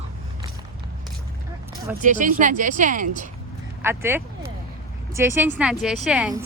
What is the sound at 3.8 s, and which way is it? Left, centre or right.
A woman's voice, centre.